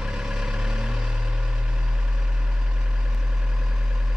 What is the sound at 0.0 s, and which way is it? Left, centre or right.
Vehicle, centre.